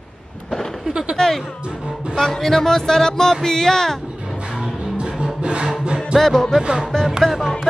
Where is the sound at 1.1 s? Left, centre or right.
Centre.